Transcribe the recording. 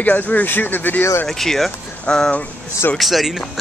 Hey guys, we're shooting a video at IKEA. So exciting.